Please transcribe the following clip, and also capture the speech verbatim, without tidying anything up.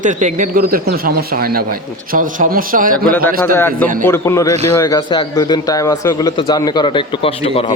Pregnant গরুতে কোনো সমস্যা হয় না ভাই, স- সমস্যা হয় এগুলো দেখা যায় একদম পরিপূর্ণ রেডি হয়ে গেছে, এক দুই দিন টাইম আছে, ওগুলো তো জার্নি করাটা একটু কষ্টকর হবে।